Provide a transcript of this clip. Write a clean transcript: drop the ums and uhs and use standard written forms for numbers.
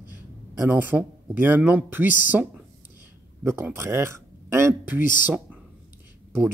Un enfant ou bien un homme puissant, le contraire, impuissant.